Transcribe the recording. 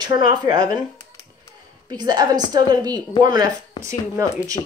Turn off your oven because the oven's still going to be warm enough to melt your cheese.